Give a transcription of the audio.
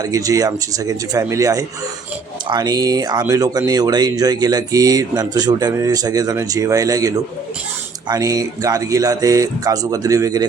गार्गीची आमची सगळ्यांची फॅमिली आहे आणि आम्ही लोकांनी एवढा एन्जॉय केला की नंतर शेवटी आम्ही सगळेजण जेवायला गेलो आणि गार्गीला ते काजू कतरी वगैरे.